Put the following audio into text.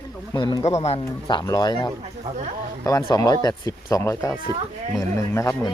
10,000ก็ประมาณ300นะครับ ประมาณ280 290 10,000นะครับหมื่น